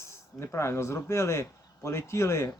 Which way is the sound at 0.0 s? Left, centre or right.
Left.